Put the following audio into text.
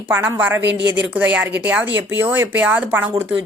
பணம் வர வேண்டியது இருக்குதோ, யார்கிட்டயாவது எப்பயாவது பணம் கொடுத்து.